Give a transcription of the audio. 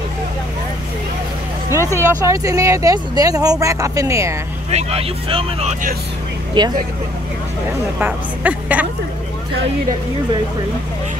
You see your shirts in there? There's a whole rack up in there. Pink, are you filming or just? Yeah. Yeah, my pops. I want to tell you that you're very pretty.